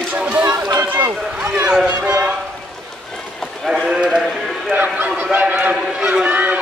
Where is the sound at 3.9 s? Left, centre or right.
Centre.